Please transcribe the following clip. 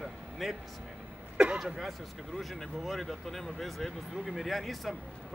Nepismeni vođa gangsterske družine govori da to nema veze jedno s drugim, jer ja nisam.